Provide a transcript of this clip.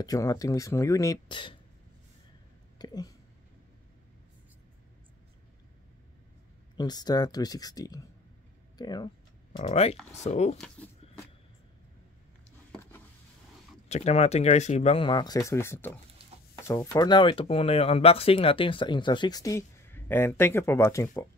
At yung ating mismong unit. Okay. Insta360. Okay, no? Alright, so check naman natin guys ibang mga accessories nito. So for now, ito po muna yung unboxing natin sa Insta360, and thank you for watching po.